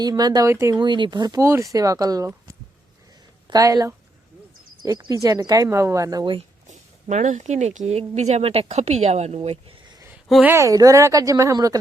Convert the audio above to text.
એ માંદા હોય તો હું એની ભરપૂર સેવા કરી લઉં. કાંઈ લાવ, એકબીજાને કાંઈ આવવાના હોય. માણસ કીને કે એકબીજા માટે ખપી જવાનું હોય. હું હે ડોરા કરજે મારા હમણાં.